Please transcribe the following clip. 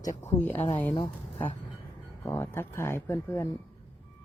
จะคุยอะไรเนาะค่ะ ก็ทักทายเพื่อนๆ